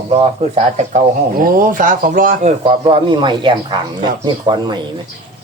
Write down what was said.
รอคือสาตะเกาห้อง โอ้สาขอบรอ เออขอบรอมีไม้แอมขาง ครับ มีขอนไม้ไหม